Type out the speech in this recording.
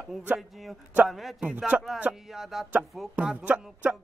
Um verdinho, pra mente tá clareada, tô focado no.